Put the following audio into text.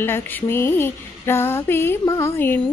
లక్ష్మీ రావే మా.